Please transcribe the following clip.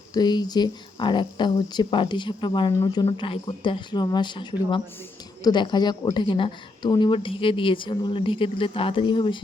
তো এই যে আর একটা হচ্ছে পাটিসাপটা বানানোর জন্য ট্রাই করতে আসলো আমার শাশুড়ি মা। তো দেখা যাক ওঠে কিনা। তো উনি আবার ঢেকে দিয়েছে, উনি বললেন ঢেকে দিলে তাড়াতাড়ি হবে।